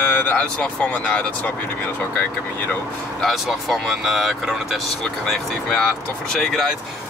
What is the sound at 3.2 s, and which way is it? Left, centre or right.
Speech, centre.